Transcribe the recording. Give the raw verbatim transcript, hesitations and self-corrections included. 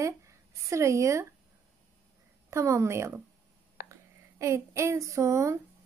Sırayı tamamlayalım. Evet, en son.